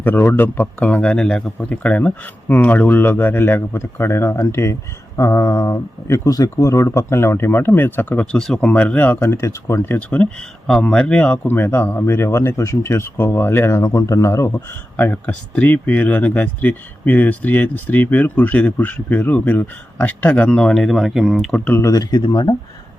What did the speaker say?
Road పక్కన కానీ లేకపోతే ఎక్కడైనా అడవుల్లో కానీ లేకపోతే ఎక్కడైనా అంటే ఎక్కువ ఎక్కువ రోడ్డు పక్కనే ఉంటాయి అన్నమాట. మీరు చక్కగా చూసి ఒక మర్రి ఆకు అని తెచ్చుకోండి. తెచ్చుకొని ఆ మర్రి ఆకు మీద మీరు ఎవరినైతే వశం చేసుకోవాలి అని అనుకుంటున్నారో ఆ యొక్క స్త్రీ పేరు అని కానీ, స్త్రీ మీరు స్త్రీ అయితే స్త్రీ పేరు, పురుషుడు అయితే పురుషుడి పేరు, మీరు అష్టగంధం అనేది మనకి కొట్టుల్లో దొరికింది అన్నమాట.